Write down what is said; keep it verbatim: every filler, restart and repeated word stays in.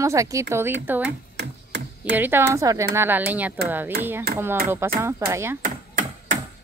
Estamos aquí todito, ¿eh? Y ahorita vamos a ordenar la leña todavía, como lo pasamos para allá.